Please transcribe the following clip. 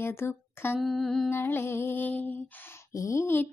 ദുഃഖങ്ങളെ.